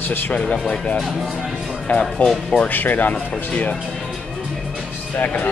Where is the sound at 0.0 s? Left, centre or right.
Left.